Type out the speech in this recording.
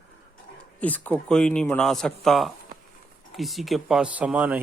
इसको कोई नहीं बना सकता, किसी के पास समा नहीं।